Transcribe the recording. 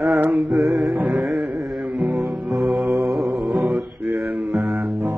Αν δεν μου δώσει ένα.